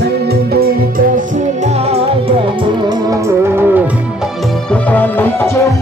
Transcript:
సంగీత సునాదము కృప నిత్యం.